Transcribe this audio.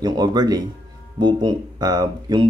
Yung overlay, yung